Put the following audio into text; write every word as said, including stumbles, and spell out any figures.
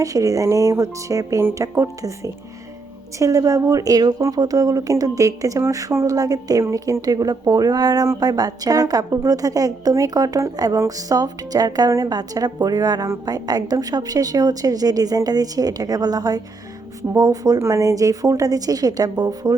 সে ডিজাইনে হচ্ছে পেন্টটা করতেছি। ছেলেবাবুর এরকম ফতুয়াগুলো কিন্তু দেখতে যেমন সুন্দর লাগে, তেমনি কিন্তু এগুলো পরেও আরাম পায় বাচ্চারা। কাপড়গুলো থাকে একদমই কটন এবং সফট, যার কারণে বাচ্চারা পরেও আরাম পায়। একদম সবশেষে হচ্ছে যে ডিজাইনটা দিচ্ছি এটাকে বলা হয় বউ ফুল, মানে যেই ফুলটা দিচ্ছি সেটা বউ ফুল।